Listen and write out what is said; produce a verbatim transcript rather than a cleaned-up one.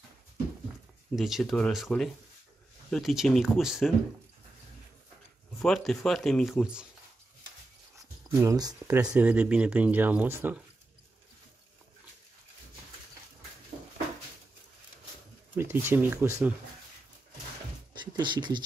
De ce torăscule? Uite ce micuți sunt. Foarte, foarte micuți. Nu prea se vede bine prin geamul ăsta. Uite ce micuți sunt. Și uite și.